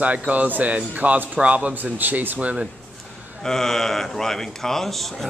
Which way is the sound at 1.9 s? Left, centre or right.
Right.